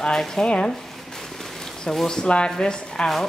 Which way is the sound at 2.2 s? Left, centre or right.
Centre.